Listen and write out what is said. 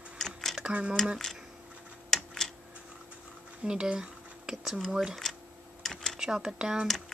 At the current moment, I need to get some wood, chop it down.